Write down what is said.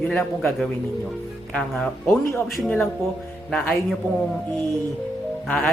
Yun lang pong gagawin ninyo. Ang only option nyo lang po na ayaw nyo pong